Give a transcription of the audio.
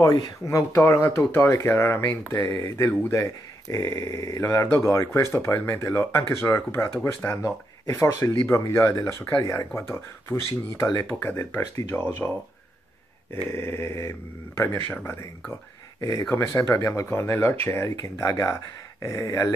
Poi un altro autore che raramente delude è Leonardo Gori. Questo probabilmente, anche se l'ho recuperato quest'anno, è forse il libro migliore della sua carriera, in quanto fu insignito all'epoca del prestigioso premio Scerbanenco. E come sempre abbiamo il colonnello Arcieri che indaga.